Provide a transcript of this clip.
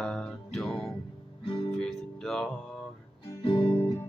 I don't fear the dark.